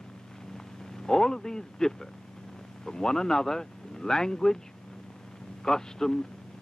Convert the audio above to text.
All of these differ from one another in language, customs,